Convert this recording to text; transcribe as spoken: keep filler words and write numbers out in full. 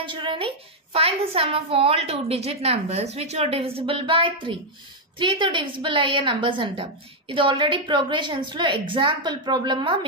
చూడండి, find the sum of all two digit numbers which are divisible by three. త్రీతో divisible అయ్యే numbers అంటాం. ఇది already ప్రోగ్రెషన్స్లో example ప్రాబ్లమా.